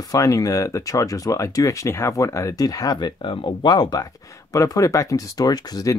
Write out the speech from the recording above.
Finding the charger as well. I do actually have one, and I did have it a while back, but I put it back into storage because I didn't.